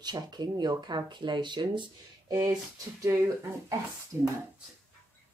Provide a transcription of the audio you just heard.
Checking your calculations is to do an estimate.